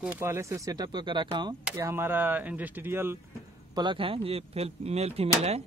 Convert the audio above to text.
को पहले से सेटअप करके रखा हूँ। ये हमारा इंडस्ट्रियल प्लग है, ये मेल फीमेल है।